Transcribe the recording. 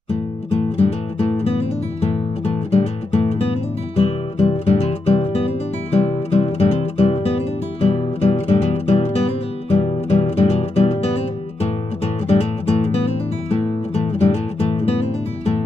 (no speech)